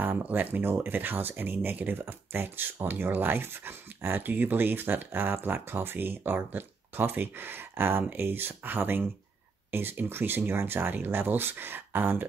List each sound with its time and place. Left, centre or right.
0.0 s speech: right